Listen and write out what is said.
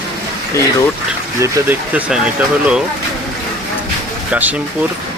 এই রোড যেটা দেখতেছেন এটা হলো কাশিমপুর।